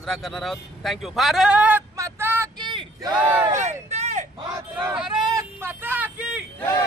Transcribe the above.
साजरा करणार आहोत. Thank you. Bharat माता की जय! भारत माता की.